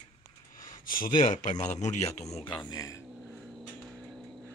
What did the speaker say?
素手はやっぱりまだ無理やと思うからね。